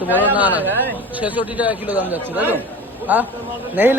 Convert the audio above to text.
বলো না না, 66 টাকা কিলো দাম যাচ্ছে, তাই তো? হ্যাঁ, নেই।